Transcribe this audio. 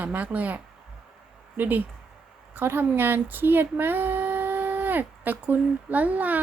มากเลยอะ ดูดิ เขาทำงานเครียดมาก แต่คุณลันลา